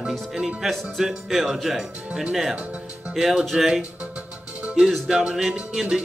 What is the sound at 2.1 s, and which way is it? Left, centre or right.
Speech, centre.